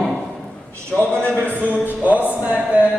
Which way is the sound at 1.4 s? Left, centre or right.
Right.